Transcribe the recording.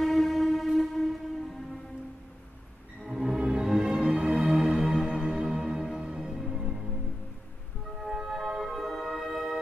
(no speech)